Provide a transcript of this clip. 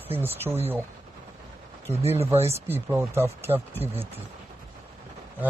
Things through you to deliver his people out of captivity.